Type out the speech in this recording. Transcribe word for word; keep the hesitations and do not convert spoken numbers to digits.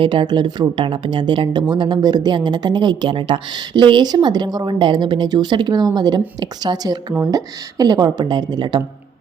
ആയിട്ടുള്ളൊരു ഫ്രൂട്ടാണ്. അപ്പം ഞാൻ രണ്ട് മൂന്നെണ്ണം വെറുതെ അങ്ങനെ തന്നെ കഴിക്കാൻ കേട്ടോ. ലേശം മധുരം കുറവുണ്ടായിരുന്നു. പിന്നെ ജ്യൂസ് അടിക്കുമ്പോൾ നമ്മൾ മധുരം എക്സ്ട്രാ ചേർക്കണോണ്ട് വലിയ കുഴപ്പമുണ്ടായിരുന്നില്ല കേട്ടോ.